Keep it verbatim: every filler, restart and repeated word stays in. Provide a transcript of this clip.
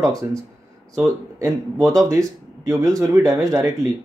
Toxins. So in both of these, tubules will be damaged directly.